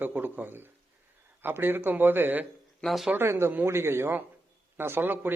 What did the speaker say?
கொடுக்கும் அது. அப்படி இருக்கும்போது நான் சொல்கிற இந்த மூலிகையும் நான் சொல்லக்கூடிய